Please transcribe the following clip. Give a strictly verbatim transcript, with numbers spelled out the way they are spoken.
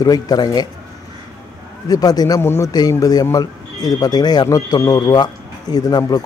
ரூபாய்க்கு தரேங்க. இது பார்த்திங்கன்னா முந்நூற்றி ஐம்பது எம்எல். இது பார்த்திங்கன்னா இரநூத்தொண்ணூறுரூவா. இது நம்மளுக்கு.